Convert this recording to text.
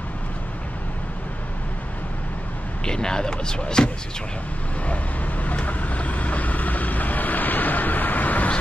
Yeah, no, that was. Right.